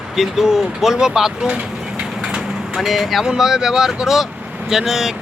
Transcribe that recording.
কিন্তু বলবো বাথরুম মানে এমনভাবে ব্যবহার করো যেন।